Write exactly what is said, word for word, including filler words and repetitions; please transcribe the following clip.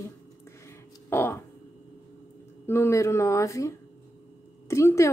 Ó, número nove, trinta e